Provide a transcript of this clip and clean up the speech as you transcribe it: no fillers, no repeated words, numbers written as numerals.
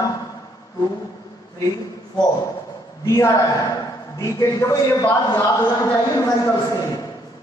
2 3 4, D आ रहा है। D के देखो ये बात याद हो जानी चाहिए न्यूमेरिकल्स के लिए।